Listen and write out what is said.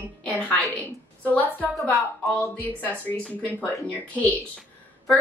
and hiding. So let's talk about all of the accessories you can put in your cage.